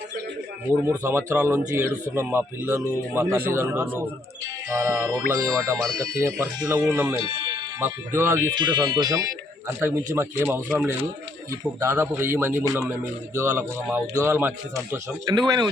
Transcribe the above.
3 సంవత్సరాల నుంచి ఏడుస్తున్నాం. మా పిల్లలు, మా తల్లిదండ్రులు రోడ్ల మీద పడ్డాం. అడక తినే పరిస్థితిలో ఉన్నాం మేము. మాకు ఉద్యోగాలు తీసుకుంటే సంతోషం, అంతకు మించి మాకేం అవసరం లేదు. ఇప్పుడు దాదాపు 1000 మంది ఉన్నాం మేము ఈ ఉద్యోగాల కోసం. మా ఉద్యోగాలు మాకు ఇస్తే సంతోషం. ఎందుకు పోయినావు?